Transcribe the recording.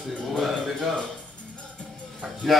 What would he pick up? Yeah.